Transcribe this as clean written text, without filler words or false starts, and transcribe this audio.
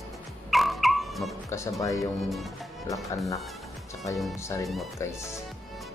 Magkasabay yung lock unlock tsaka yung sa remote guys.